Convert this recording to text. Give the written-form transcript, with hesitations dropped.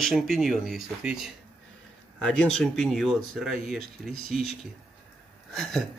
Шампиньон есть, вот видите. Один шампиньон, сыроежки, лисички.